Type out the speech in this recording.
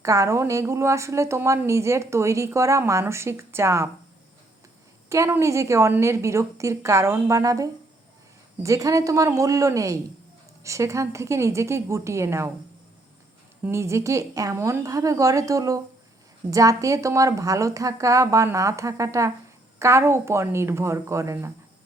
কারণ এগুলো আসলে তোমার নিজের তৈরি করা মানসিক চাপ। কেন নিজেকে অন্যের বিরক্তির কারণ বানাবে? যেখানে তোমার মূল্য নেই, সেখান থেকে নিজেকে গুটিয়ে নাও। নিজেকে এমনভাবে গড়ে তোলো যাতে তোমার ভালো থাকা বা না থাকাটা কারো উপর নির্ভর করে না।